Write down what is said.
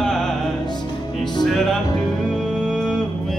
He said, I'm doing.